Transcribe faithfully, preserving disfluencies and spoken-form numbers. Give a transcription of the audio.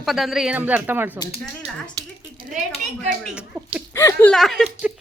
ಪದ ಅಂದ್ರೆ ಏನಂಬುದು ಅರ್ಥ ಮಾಡಿಸು. ಲಾಸ್ಟ್.